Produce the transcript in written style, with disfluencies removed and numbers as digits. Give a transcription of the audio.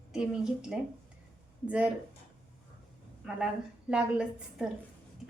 ते मी घेतलं आहे, जर मला लागलंच तर.